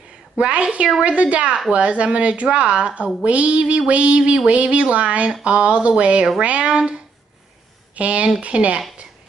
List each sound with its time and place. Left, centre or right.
0.4 s speech: right